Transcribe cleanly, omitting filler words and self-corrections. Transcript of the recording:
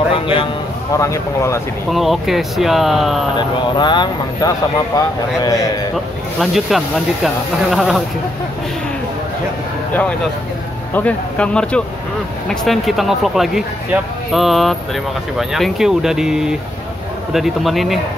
Orang yang orangnya pengelola sini. Oke, siap. Ada dua orang, Mang Cas sama Pak RW. Lanjutkan, lanjutkan. Oke. Ya, Mang Cas. Oke, Kang Marcu. Next time kita ngevlog lagi. Siap. Terima kasih banyak. Thank you udah ditemenin nih.